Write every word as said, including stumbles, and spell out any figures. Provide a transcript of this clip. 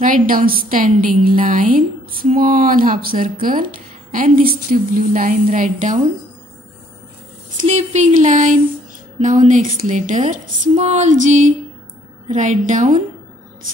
Write down standing line, small half circle, and this two blue line write down sleeping line. Now next letter small g. Write down.